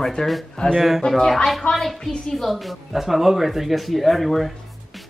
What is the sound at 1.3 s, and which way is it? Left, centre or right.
A woman's voice, centre.